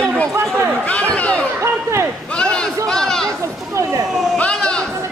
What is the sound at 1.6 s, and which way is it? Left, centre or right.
Speech, right.